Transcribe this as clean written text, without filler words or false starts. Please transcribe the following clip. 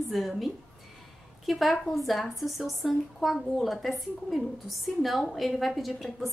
Exame que vai acusar se o seu sangue coagula até 5 minutos. Se não, ele vai pedir para que você